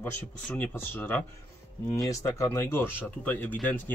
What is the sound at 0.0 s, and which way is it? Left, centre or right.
Speech, centre.